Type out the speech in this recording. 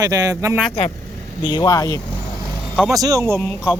แต่น้ำหนักก็ดีกว่าอีก เขามาซื้อของผมเขา